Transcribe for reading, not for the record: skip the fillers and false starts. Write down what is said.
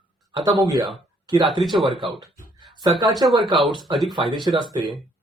आता बघूया की रात्रीचे वर्कआउट. सकाळचे वर्कआउट अधिक फायदेशीर असते.